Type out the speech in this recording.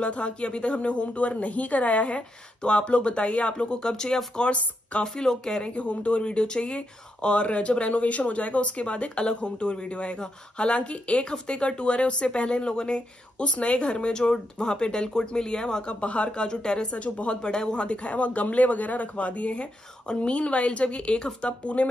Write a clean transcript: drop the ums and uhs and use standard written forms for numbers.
था कि अभी तक हमने होम टूर नहीं कराया है, तो आप लोग बताइए आप लोग को कब चाहिए। ऑफ कोर्स काफी लोग कह रहे हैं कि home tour video चाहिए, और जब रेनोवेशन हो जाएगा उसके बाद एक अलग home tour video आएगा। हालांकि एक हफ्ते का टूर है, उससे पहले इन लोगों ने उस नए घर में जो वहां पे डेलकोट में लिया है, वहां का बाहर का जो टेरेस है जो बहुत बड़ा है वहां दिखाया, वहां गमले वगैरह रखवा दिए हैं। और मीन वाइल जब ये एक हफ्ता पुणे में